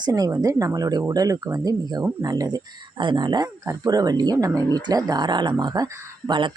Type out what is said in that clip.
வாசனை வந்து நம்மளுடைய உடலுக்கு வந்து மிகவும் நல்லது. அதனால் கற்பூரவள்ளியும் நம்ம வீட்டில் தாராளமாக வளர்க்கலாம்.